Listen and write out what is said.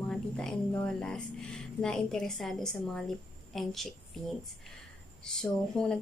Mga tita and lolas na interesado sa mga lip and cheek tints. So, kung